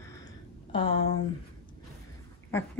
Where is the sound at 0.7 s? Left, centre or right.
Left.